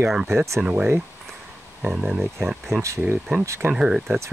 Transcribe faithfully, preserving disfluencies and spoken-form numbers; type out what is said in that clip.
Armpits in a way, and then they can't pinch you. Pinch can hurt, that's